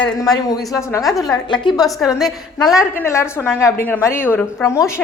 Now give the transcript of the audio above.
இந்த மாதிரி மூவிஸ்லாம் சொன்னாங்க. அது லக்கி பாஸ்கர் வந்து நல்லா இருக்குன்னு எல்லாரும் சொன்னாங்க அப்படிங்கிற மாதிரி ஒரு ப்ரமோஷன்.